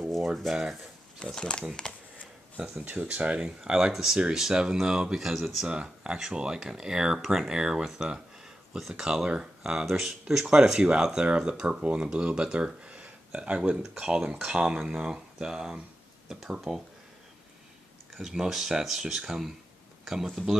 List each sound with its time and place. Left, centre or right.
0.5 s speech: centre
1.2 s speech: centre
2.8 s speech: right; by 5.7 s centre
5.7 s speech: centre
16.3 s a sound: centre
18.1 s speech: centre